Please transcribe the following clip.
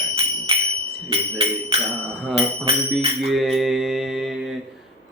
Shri Lalitha Ambika.